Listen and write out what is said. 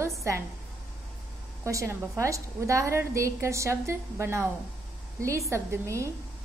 Send. Question number first, उदाहरण देखकर शब्द बनाओ। ली शब्द में।